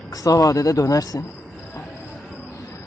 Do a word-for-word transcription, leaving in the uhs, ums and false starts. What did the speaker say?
Kısa vadede dönersin.